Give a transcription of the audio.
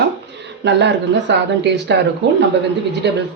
நல்லா இருக்குங்க. சாதம் டேஸ்ட்டாக இருக்கும். நம்ம வந்து வெஜிடபிள்ஸ்.